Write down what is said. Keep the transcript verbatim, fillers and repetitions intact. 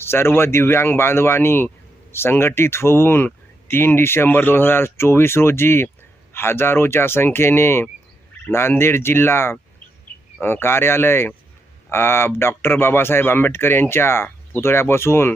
सर्व दिव्यांग बांधवांनी संघटित होऊन तीन डिसेंबर दोन हजार चोवीस रोजी हजारोच्या संख्येने नांदेड जिल्हा अ, कार्यालय डॉक्टर बाबासाहेब आंबेडकर यांच्या पुतळ्यापासून.